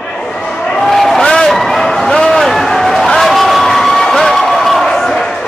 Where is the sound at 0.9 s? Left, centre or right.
Centre.